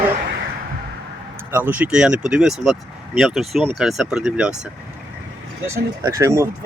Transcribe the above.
А глушителя я не подивився, Влад міняв торсіон, каже, все передивлявся. Я ще не Так що йому.